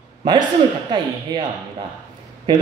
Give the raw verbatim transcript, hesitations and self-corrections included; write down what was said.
말씀을 가까이 해야 합니다.